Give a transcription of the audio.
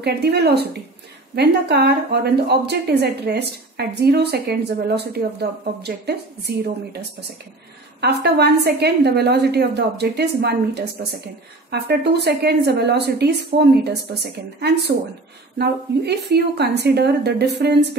At the velocity. When the car or when the object is at rest, at 0 seconds, the velocity of the object is 0 meters per second. After 1 second, the velocity of the object is 1 meters per second. After 2 seconds, the velocity is 4 meters per second, and so on. Now, if you consider the difference